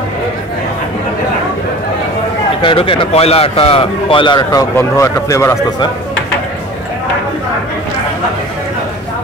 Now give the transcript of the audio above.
এখানে ঢুকে একটা কয়লার একটা গন্ধ, একটা ফ্লেভার আসতেছে।